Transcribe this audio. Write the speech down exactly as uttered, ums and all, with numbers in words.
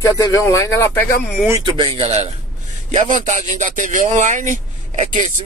Que a T V online ela pega muito bem, galera. E a vantagem da T V online é que se